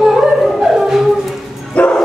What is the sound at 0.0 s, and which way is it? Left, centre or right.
Music, centre.